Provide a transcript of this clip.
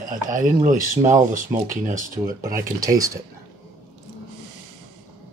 I didn't really smell the smokiness to it, but I can taste it.